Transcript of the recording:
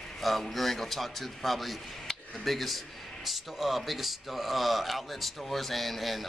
We're going to go talk to probably the biggest outlet stores and